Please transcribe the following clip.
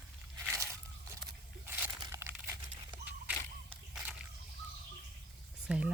ใส่